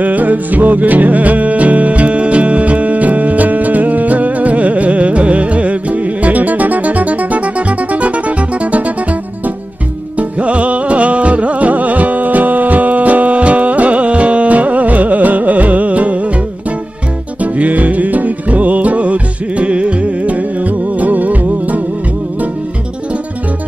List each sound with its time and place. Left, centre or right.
0.0 s music: right
10.1 s music: right
17.4 s music: right